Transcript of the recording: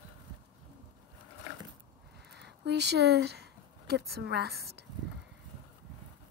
We should get some rest.